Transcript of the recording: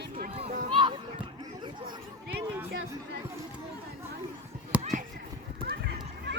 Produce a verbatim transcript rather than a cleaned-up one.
Время сейчас.